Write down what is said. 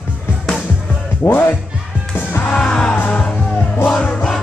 What? I wanna rock.